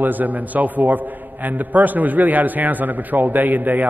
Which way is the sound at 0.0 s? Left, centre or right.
Right.